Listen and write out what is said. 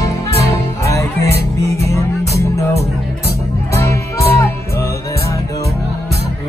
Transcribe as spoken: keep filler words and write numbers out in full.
I can't begin to know it, but then I know.